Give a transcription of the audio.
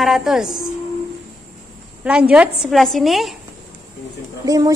500. Lanjut sebelah sini. Limu.